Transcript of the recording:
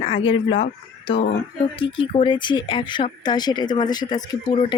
আগের ব্লগ। তো কি কি করেছি এক সপ্তাহ সেটাই তোমাদের সাথে আজকে পুরোটা।